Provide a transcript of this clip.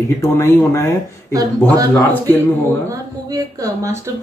Hit होना ही होना है, एक बहुत लार्ज स्केल में होगा। हर मूवी एक मास्टर।